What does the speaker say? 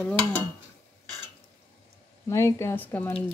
Naay kas.